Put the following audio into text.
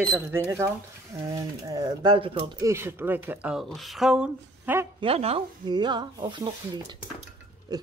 Dit aan de binnenkant. En buitenkant is het lekker al schoon. Hè? Ja nou? Ja, of nog niet.